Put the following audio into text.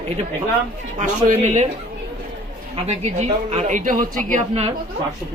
এটা 500 ml এর আধা কেজি। আর এটা হচ্ছে কি আপনার।